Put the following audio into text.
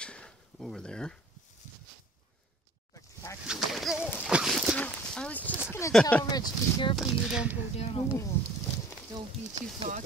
Over there. I was just going to tell Rich, be careful you don't go down a hole. Don't be too cocky.